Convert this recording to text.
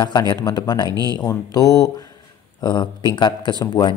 Silahkan ya teman-teman. Nah, ini untuk tingkat kesembuhannya.